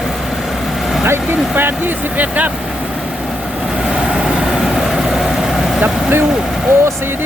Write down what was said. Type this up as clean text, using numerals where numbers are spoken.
ไดกิน821ครับ WOCD.